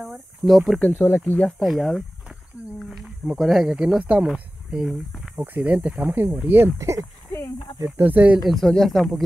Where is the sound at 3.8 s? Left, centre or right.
Centre.